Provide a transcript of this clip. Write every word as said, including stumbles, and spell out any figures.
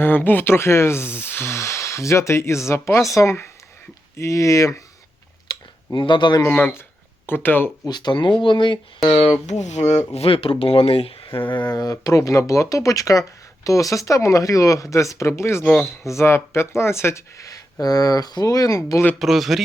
Був трохи з- взятий із запасом, і на даний момент котел установлений. Е, Був е, випробуваний, е, пробна була топочка, то систему нагріло десь приблизно за п'ятнадцять е, хвилин були прогріті.